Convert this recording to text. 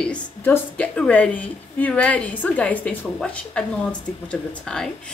Just get ready, be ready. So guys, thanks for watching. I don't want to take much of your time.